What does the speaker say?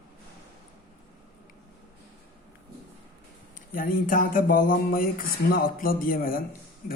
Yani internete bağlanmayı kısmına atla diyemeden.